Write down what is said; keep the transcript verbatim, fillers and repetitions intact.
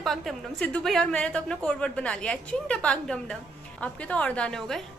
टपाक डम डम। सिद्धू भैया और मैंने तो अपना कोड वर्ड बना लिया है, चिंग टपाक डम डम। आपके तो और दाने हो गए।